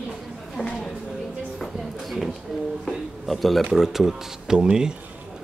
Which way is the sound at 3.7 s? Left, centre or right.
Centre.